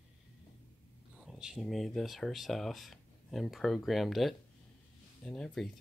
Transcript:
And she made this herself and programmed it and everything.